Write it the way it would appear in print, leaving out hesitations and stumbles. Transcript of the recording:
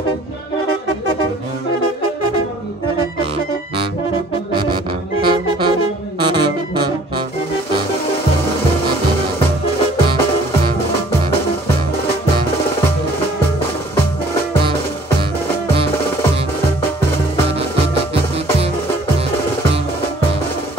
(no speech)